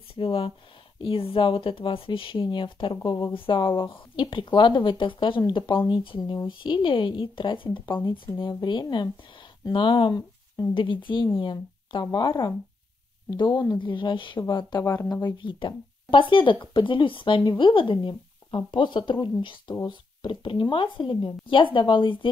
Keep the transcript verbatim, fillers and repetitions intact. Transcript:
Выцвела из-за вот этого освещения в торговых залах, и прикладывать, так скажем, дополнительные усилия и тратить дополнительное время на доведение товара до надлежащего товарного вида. Напоследок поделюсь с вами выводами по сотрудничеству с предпринимателями. Я сдавала изделия.